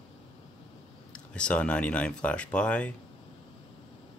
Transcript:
I saw 99 flash by.